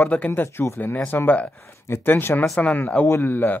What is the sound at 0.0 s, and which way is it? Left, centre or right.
Speech, left.